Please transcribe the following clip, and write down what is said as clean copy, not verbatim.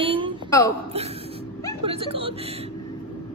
Oh. What is it called?